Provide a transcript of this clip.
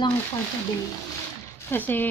Lang for today. Kasi